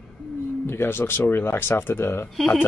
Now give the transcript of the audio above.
You guys look so relaxed after the.